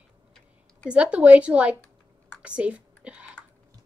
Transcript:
Is that the way to, like, safe?